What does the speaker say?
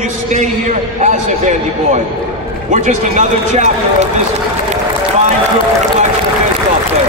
You stay here as a Vandy boy. We're just another chapter of this fine group of collection of baseball players.